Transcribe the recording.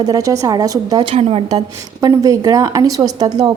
पदराच्या साड्यासुद्धा छान वाटतात, पण वेगळा आणि स्वस्तातला.